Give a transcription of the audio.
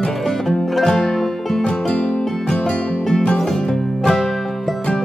(no speech)